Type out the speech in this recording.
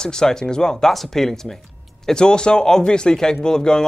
Exciting as well. That's appealing to me. It's also obviously capable of going